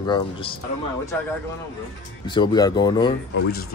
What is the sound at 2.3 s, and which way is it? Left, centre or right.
Speech, centre.